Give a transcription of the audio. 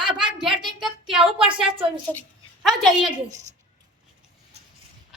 ભાઈ ઘેર જઈને કંઈક કહેવું પડશે આ ચોરી. હા, જઈએ ઘેર.